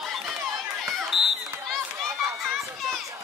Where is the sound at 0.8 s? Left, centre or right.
Centre.